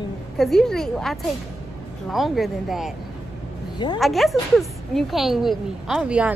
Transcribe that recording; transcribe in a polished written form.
Because usually I take longer than that. Yeah. I guess it's because you came with me. I'm gonna be honest.